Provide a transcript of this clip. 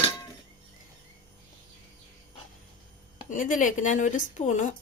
ഇനി ഇതിലേക്ക് ഞാൻ ഒരു സ്പൂണ്